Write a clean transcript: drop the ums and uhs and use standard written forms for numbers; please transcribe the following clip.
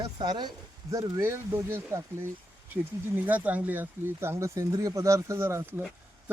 सारे जर वेल डोजेस टाकले, शेतीची निगा चांगली असली, चांगलं सेंद्रिय पदार्थ जर असलं.